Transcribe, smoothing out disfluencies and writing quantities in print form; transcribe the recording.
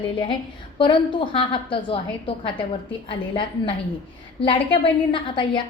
आहे, परंतु हा हप्ता जो आहे तो खात्यावरती आलेला नाही. लाडक्या बहिणींना आता या.